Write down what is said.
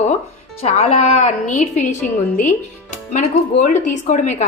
చాలా neat finishing ఉంది. మనకు గోల్డ్ తీసుకోవడమే కాదు.